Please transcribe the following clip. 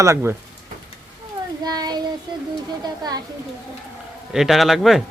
লাগবে? ও যায় হচ্ছে 200 টাকা, আসে 200 টাকা। এই টাকা লাগবে?